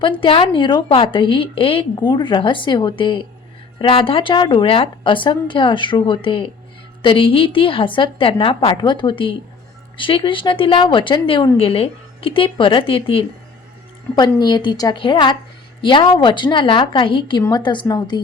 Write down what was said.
पण त्या निरोपातही एक गूढ रहस्य होते. राधाच्या डोळ्यात असंख्य अश्रू होते, तरीही ती हसत त्यांना पाठवत होती. श्रीकृष्ण तिला वचन देऊन गेले की ते परत येतील, पण नियतीच्या खेळात या वचनाला काही किंमतच नव्हती.